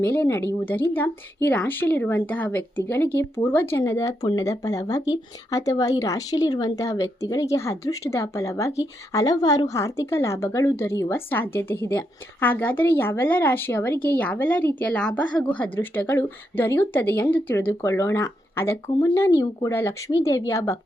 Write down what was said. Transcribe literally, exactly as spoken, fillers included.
ಮೇಲೆ ನಡೆಯುವುದರಿಂದ ಈ ರಾಶಿಯಲ್ಲಿರುವಂತಹ ವ್ಯಕ್ತಿಗಳಿಗೆ ಪೂರ್ವಜನ್ಮದ ಪುಣ್ಯದ ಫಲವಾಗಿ ಅಥವಾ ಈ ರಾಶಿಯಲ್ಲಿರುವಂತಹ ವ್ಯಕ್ತಿಗಳಿಗೆ ಅದೃಷ್ಟದ ಫಲವಾಗಿ ಹಲವಾರು ಆರ್ಥಿಕ ಲಾಭಗಳು ದೊರೆಯುವ ಸಾಧ್ಯತೆ ಇದೆ. ಹಾಗಾದರೆ ಯಾವೆಲ್ಲ ರಾಶಿಯವರಿಗೆ ಯಾವೆಲ್ಲ ರೀತಿಯ ಲಾಭ ಹಾಗೂ ಅದೃಷ್ಟಗಳು ದೊರೆಯುತ್ತದೆ ಎಂದು ತಿಳಿದುಕೊಳ್ಳೋಣ. ಅದಕ್ಕೂ ಮುನ್ನ ನೀವು ಕೂಡ ಲಕ್ಷ್ಮೀ ದೇವಿಯ ಭಕ್ತ.